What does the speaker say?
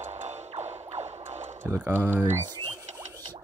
You're like,